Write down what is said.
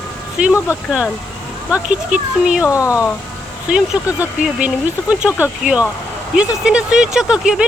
Suyuma bakın. Bak hiç gitmiyor. Suyum çok az akıyor benim. Yusuf'un çok akıyor. Yusuf, senin suyun çok akıyor. Benim.